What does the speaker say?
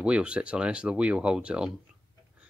The wheel sits on here, so the wheel holds it on.